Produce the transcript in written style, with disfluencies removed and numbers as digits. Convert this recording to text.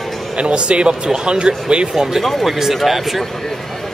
And will save up to 100 waveforms that you've previously captured.